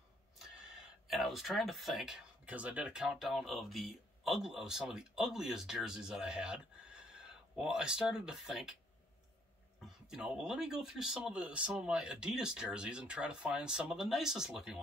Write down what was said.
And I was trying to think, because I did a countdown of some of the ugliest jerseys that I had. Well, I started to think, you know, well, let me go through some of my Adidas jerseys and try to find some of the nicest looking ones.